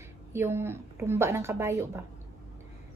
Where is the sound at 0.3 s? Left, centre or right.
Centre.